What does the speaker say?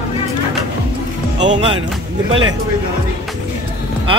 Oo nga, no? Hindi pala eh. Ha?